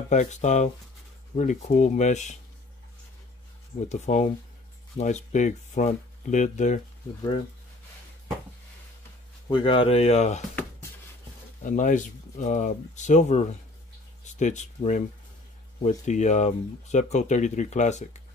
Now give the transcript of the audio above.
Back style, really cool mesh with the foam. Nice big front lid there, the brim. We got a nice silver stitched rim with the Zebco 33 Classic.